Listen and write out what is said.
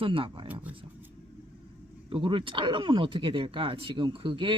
있었나 봐요. 그래서 요거를 자르면 어떻게 될까? 지금 그게.